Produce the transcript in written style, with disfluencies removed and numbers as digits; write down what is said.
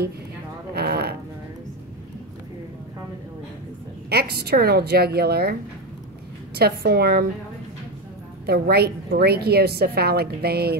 external jugular to form the right brachiocephalic vein.